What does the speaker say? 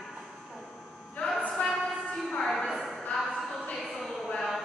Don't sweat this too hard. This obstacle takes a little while.